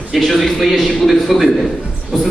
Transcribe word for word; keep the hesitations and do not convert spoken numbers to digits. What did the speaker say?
Якщо, звісно, є ще куди сходити.